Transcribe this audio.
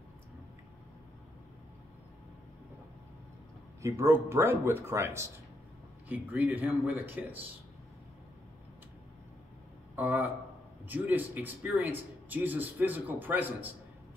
He broke bread with Christ. He greeted him with a kiss. Judas experienced Jesus' physical presence.